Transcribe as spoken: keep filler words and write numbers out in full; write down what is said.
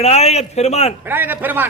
Vinayagar Peruman. Vinayagar Peruman.